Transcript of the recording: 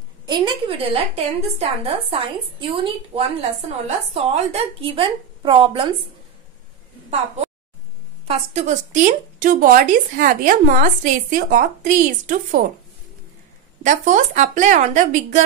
இன்னைக்கு வீடியோல 10th standard science unit 1 lesson உள்ள solve the given problems பார்ப்போம். First question, two bodies have a mass ratio of 3:4. The force apply on the bigger